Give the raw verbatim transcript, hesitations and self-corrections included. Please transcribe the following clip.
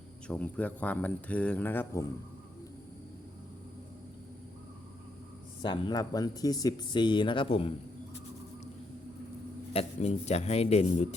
ชมเพื่อความบันเทิงนะครับผม สำหรับวันที่ สิบสี่ นะครับผม แอดมินจะให้เด่นอยู่